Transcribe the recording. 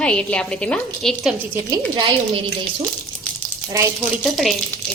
થાય એટલે આપણે તેમાં 1 ચમચી જેટલી રાઈ ઉમેરી દઈશું. રાઈ થોડી તતડે.